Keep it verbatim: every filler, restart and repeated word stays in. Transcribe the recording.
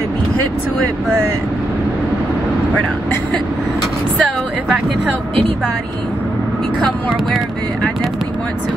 Be hip to it, but we're not. So if I can help anybody become more aware of it, I definitely want to.